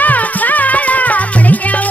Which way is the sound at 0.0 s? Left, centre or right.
Left.